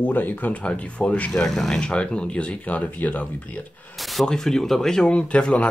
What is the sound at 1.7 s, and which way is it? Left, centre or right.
Speech, centre.